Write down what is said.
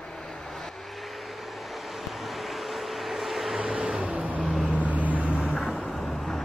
(no speech)